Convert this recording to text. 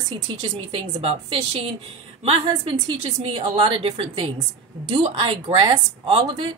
He teaches me things about fishing. My husband teaches me a lot of different things. Do I grasp all of it?